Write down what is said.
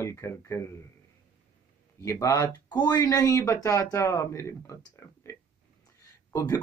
कर कर। ये बात कोई नहीं बताता मेरे मोहतरम।